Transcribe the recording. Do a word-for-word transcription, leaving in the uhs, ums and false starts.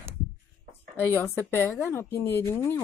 Aí, ó, você pega na peneirinha.